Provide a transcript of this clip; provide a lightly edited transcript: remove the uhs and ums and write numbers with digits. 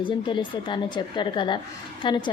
నిజం తెలిస్తే తను చెప్తాడు కదా, తను.